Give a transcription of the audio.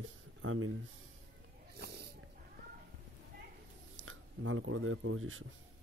আমিন। ভালো করে দেবে প্রভু যিশু।